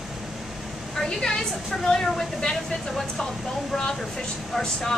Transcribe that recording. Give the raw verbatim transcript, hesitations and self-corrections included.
Are you guys familiar with the benefits of what's called bone broth or fish or stock?